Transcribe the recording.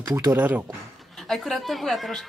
Półtora roku. Akurat to była troszkę.